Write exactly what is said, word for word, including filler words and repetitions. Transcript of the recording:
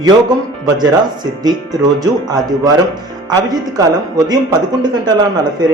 యోగం వజ్ర సిద్ధి. రోజు ఆదివారం. అభిజిత్ కాలం ఉదయం పదకొండు గంటల నలభై.